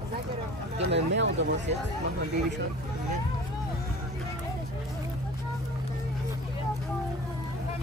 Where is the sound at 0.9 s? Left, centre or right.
Right.